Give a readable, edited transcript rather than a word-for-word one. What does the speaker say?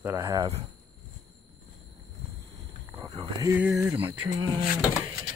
that I have. Walk over here to my truck.